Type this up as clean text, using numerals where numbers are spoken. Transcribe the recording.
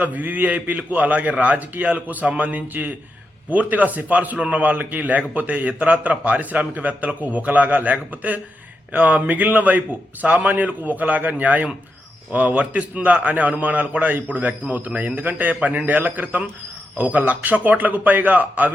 వివిఐపీలకు అలాగే రాజకీయాలకు సంబంధించి పూర్తిగా సిఫార్సులు ఉన్న వాళ్ళకి, లేకపోతే ఇతరత్ర పారిశ్రామికవేత్తలకు ఒకలాగా, లేకపోతే మిగిలిన వైపు సామాన్యులకు ఒకలాగా న్యాయం వర్తిస్తుందా అనే అనుమానాలు కూడా ఇప్పుడు వ్యక్తమవుతున్నాయి. ఎందుకంటే 12 ఏళ్ల క్రితం 1 లక్ష కోట్లకు పైగా